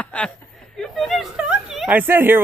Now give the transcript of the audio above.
You finished talking. I said here.